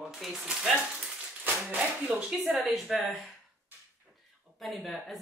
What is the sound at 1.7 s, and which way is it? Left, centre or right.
Speech, right.